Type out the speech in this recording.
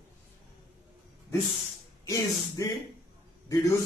This is the deduced.